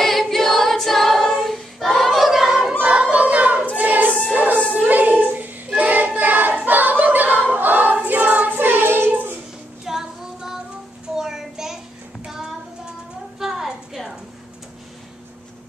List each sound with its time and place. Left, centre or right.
0.0 s a capella: centre
2.0 s choir: centre
2.8 s music: right
3.7 s choir: right
4.4 s music: right
4.8 s choir: right
7.5 s singing: right
9.8 s child singing: centre
13.4 s a sound: centre